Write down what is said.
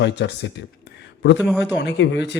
6-4 সেটে। প্রথমে হয়তো অনেকে ভেবেছিলেন।